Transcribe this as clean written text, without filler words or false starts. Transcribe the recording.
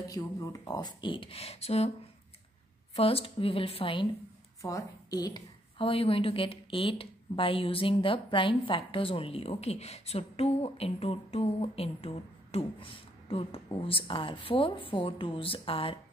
Cube root of 8. So first we will find for 8. How are you going to get 8? By using the prime factors only. Okay, so 2 into 2 into 2. 2 twos are 4, 4 twos are